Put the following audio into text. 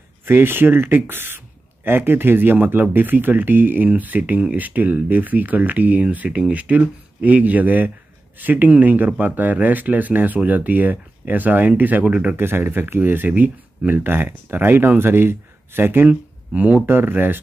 Facial tics, akathisia मतलब difficulty in sitting still, difficulty in sitting still, एक जगह sitting नहीं कर पाता है, रेस्टलेसनेस हो जाती है, ऐसा एंटीसाइकोटिक ड्रग के साइड इफेक्ट की वजह से भी मिलता है। The right answer is second, motor.